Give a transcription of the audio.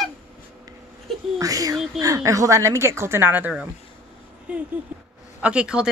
All right, hold on. Let me get Colton out of the room. Okay, Colton.